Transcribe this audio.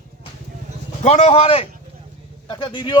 গণহারে একটা নিরীহ।